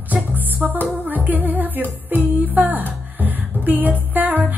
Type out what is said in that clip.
Chicks will wanna give you fever, be it Fahrenheit.